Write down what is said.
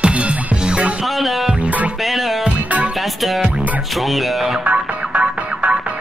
Harder, better, faster, stronger.